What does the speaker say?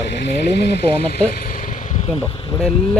മേളിൽ നിന്ന് പോന്നിട്ട് കണ്ടോ ഇവിടെ എല്ലാം.